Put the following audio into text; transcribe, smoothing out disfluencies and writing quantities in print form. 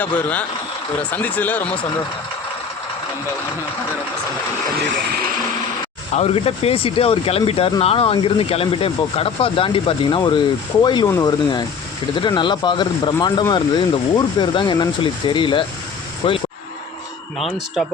போயிடுவேன். இவரை சந்திச்சதுல ரொம்ப சந்தோஷம். ரொம்ப ரொம்ப சந்தோஷம். கண்டிப்பாக. அவர்கிட்ட பேசிட்டு அவர் கிளம்பிட்டார். நானும் அங்கிருந்து கிளம்பிட்டேன். இப்போ கடப்பா தாண்டி பார்த்தீங்கன்னா ஒரு கோயில் ஒன்று வருதுங்க. கிட்டத்தட்ட நல்லா பார்க்குறது பிரம்மாண்டமாக இருந்தது. இந்த ஊர் பேர் தாங்க என்னன்னு சொல்லி தெரியல. கோயில் நான் ஸ்டாப்பாக.